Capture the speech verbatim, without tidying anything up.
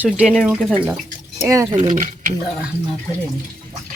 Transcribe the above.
ড্রেনের মুখে ফেললাম, এখানে ফেলিনি। না, ফেলেনি।